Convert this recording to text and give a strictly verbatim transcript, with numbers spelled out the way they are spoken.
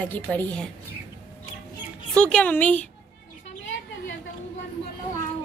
लगी पड़ी है। सो क्या मम्मी?